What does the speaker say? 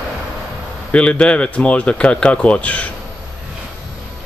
Ili 9 možda, kako hoćeš.